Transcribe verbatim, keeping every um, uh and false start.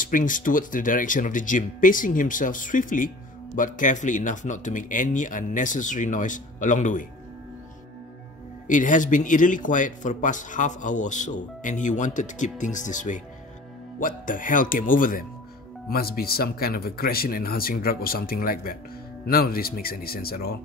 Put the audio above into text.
Springs towards the direction of the gym, pacing himself swiftly but carefully enough not to make any unnecessary noise along the way. It has been eerily quiet for the past half hour or so, and he wanted to keep things this way. What the hell came over them? Must be some kind of aggression-enhancing drug or something like that. None of this makes any sense at all.